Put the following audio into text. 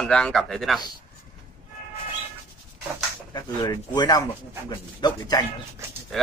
Giang cảm thấy thế nào? Chắc từ đến cuối năm mà không cần động đến chanh nữa.